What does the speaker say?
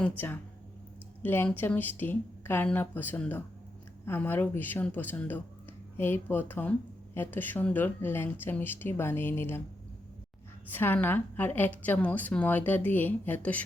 ল্যাংচা ল্যাংচা মিষ্টি কার না পছন্দ? আমারও ভীষণ পছন্দ। এই প্রথম এত সুন্দর ল্যাংচা মিষ্টি বানিয়ে নিলাম। ছানা আর এক চামচ ময়দা দিয়ে এত।